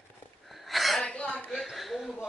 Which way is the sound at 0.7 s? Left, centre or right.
Centre.